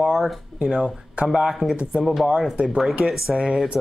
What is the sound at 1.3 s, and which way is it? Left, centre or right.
Speech, centre.